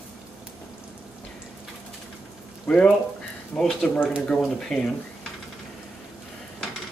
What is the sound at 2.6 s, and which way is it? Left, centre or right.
Speech, centre.